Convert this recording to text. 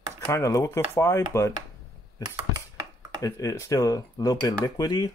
It's kind of liquefied, but it's still a little bit liquidy.